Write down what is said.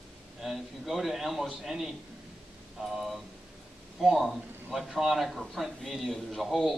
And if you go to almost any form, electronic or print media, there's a whole